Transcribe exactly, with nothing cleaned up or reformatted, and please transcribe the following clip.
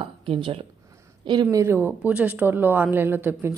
గింజలు. ఇది మీరు పూజ స్టోర్లో ఆన్లైన్లో తెప్పించు.